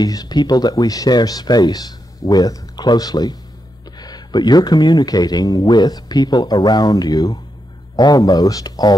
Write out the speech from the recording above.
People that we share space with closely, but you're communicating with people around you almost all.